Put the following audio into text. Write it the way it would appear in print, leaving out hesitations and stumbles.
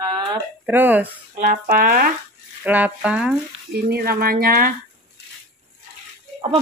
Terus kelapa. Kelapa. Ini namanya apa?